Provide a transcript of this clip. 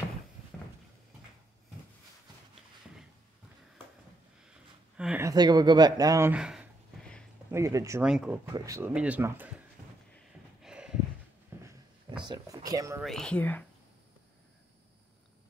Alright, I think I'm gonna go back down. Let me get a drink real quick, so let me just mount. Set up the camera right here.